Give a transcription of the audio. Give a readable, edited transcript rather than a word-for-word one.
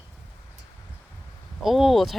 오, 잘.